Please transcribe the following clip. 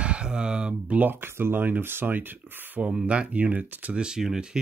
Block the line of sight from that unit to this unit here.